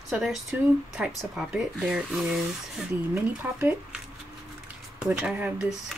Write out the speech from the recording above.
So there's two types of Poppit. There is the mini Poppit, which I have this